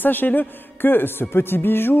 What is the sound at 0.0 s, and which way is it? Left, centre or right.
Speech, left.